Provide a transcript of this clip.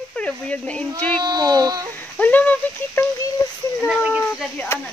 Para buyag na enjoy ko. Wala, mapikitang gilas sila. Sila diha.